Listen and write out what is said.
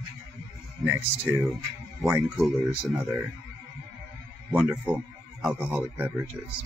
next to wine coolers and other wonderful alcoholic beverages.